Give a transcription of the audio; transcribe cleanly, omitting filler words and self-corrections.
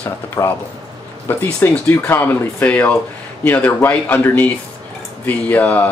Not the problem. But these things do commonly fail. You know, they're right underneath the